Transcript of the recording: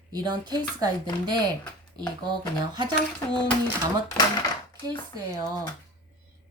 이런 케이스가 있는데 이거 그냥 화장품이 담았던 케이스예요.